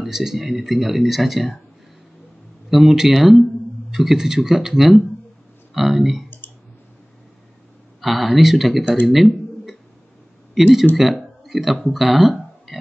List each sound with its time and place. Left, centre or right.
0.0 s speech: centre
2.7 s speech: centre
6.4 s clicking: left
8.0 s speech: centre
9.0 s a sound: centre
10.5 s speech: centre
11.1 s a sound: centre